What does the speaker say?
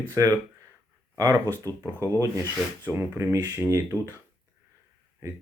Це Аргос, тут прохолодніше в цьому приміщенні. І тут.